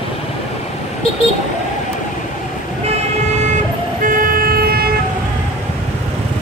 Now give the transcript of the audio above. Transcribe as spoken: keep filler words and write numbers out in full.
(no speech)